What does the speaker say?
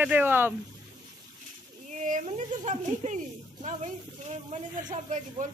रहे हो आप? ये मैनेजर साहब नहीं कही ना भाई, मैनेजर साहब कही बोल।